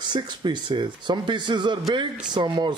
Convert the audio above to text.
6 pieces. Some pieces are big, some are